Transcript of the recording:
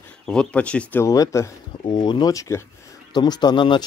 Вот почистил у ночки, потому что она начала.